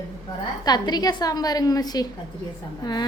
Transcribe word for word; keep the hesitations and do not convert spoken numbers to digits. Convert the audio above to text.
கத்திரிக்காய் சாம்பாருங்க மச்சி. கத்திரிக்காய் சாம்பார்.